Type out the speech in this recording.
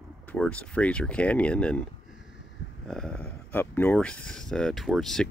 towards the Fraser Canyon and up north towards